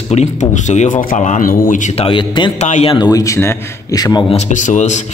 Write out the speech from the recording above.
Por impulso. Eu ia voltar lá à noite e tal, ia tentar ir à noite, né? Ia chamar algumas pessoas.